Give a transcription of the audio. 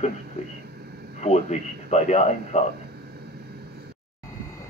50. Vorsicht bei der Einfahrt.